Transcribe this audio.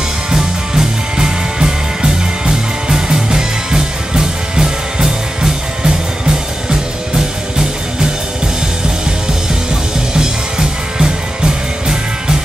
(no speech)